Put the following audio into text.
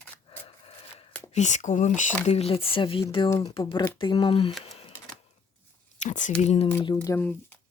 Військовим, що дивляться відео, побратимам, цивільним людям.